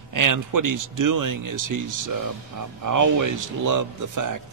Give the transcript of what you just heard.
And what he's doing is I always loved the fact.